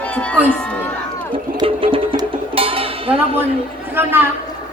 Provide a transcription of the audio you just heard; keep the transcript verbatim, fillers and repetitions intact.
듣고 있습니다. 여러분, 그러나.